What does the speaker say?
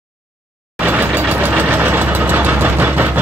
(no speech)